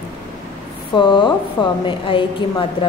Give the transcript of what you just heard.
फ, फ में ऐ की मात्रा।